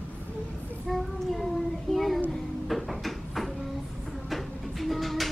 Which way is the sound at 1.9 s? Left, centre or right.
Centre.